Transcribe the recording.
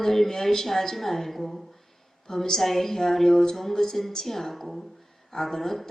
멸시하지 말고 범사에 헤아려 좋은 것은 취하고 악은.